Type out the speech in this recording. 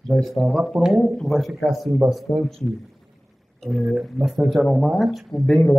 Já estava pronto, vai ficar assim bastante aromático, bem